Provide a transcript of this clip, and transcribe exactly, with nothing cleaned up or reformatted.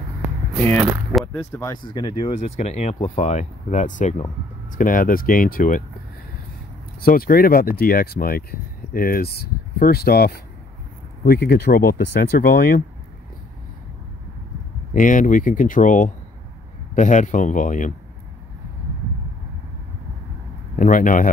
And what this device is gonna do is it's gonna amplify that signal. It's gonna add this gain to it. So what's great about the D X mic is, first off, we can control both the sensor volume and we can control the headphone volume. And right now I have